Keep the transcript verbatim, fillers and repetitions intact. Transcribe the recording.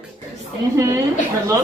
Mm-hmm.